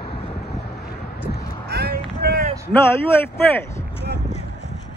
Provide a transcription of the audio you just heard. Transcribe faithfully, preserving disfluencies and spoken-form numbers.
I ain't fresh. No, you ain't fresh.